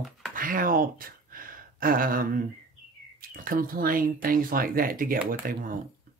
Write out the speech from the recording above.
Pout, complain, things like that to get what they want.